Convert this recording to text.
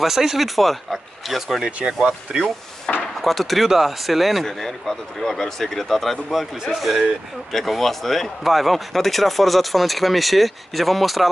Vai sair esse vídeo fora. Aqui as cornetinhas 4 trio. 4 trio da Selene. Selene, 4 trio. Agora o segredo tá atrás do banco. Vocês querem que eu mostre também? Vai, vamos. Vamos ter que tirar fora os alto-falantes que vai mexer e já vamos mostrar.